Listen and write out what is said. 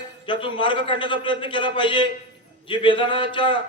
त्यातून मार्ग काढण्याचा प्रयत्न केला पाहिजे. जी बेदानाच्या.